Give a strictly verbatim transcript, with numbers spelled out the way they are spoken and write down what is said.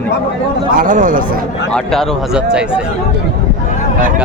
আঠারো হাজার। আঠারো হাজার চাইছে।